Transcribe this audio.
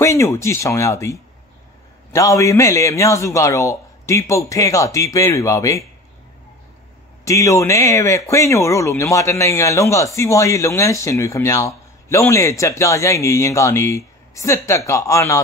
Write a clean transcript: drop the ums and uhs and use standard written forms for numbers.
ခွေးညိုကြည့်ရှောင်ရသည်။ဒါပေမဲ့လည်းအများစုကတော့ဒီပုတ်ထဲကဒီပဲတွေပါပဲ။ဒီလိုနဲ့ပဲခွေးညိုတို့လိုမြန်မာတနိုင်ငံလုံးကစီးပွားရေးလုပ်ငန်းရှင်တွေခမလုံးလေချက်ပြရိုက်နေရင်းကနေစစ်တပ်ကအာဏာ